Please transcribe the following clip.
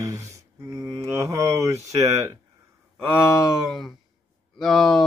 Oh shit. Oh.